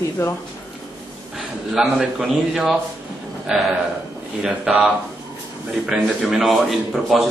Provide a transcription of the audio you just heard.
Titolo. L'Anna del Coniglio in realtà riprende più o meno il proposito.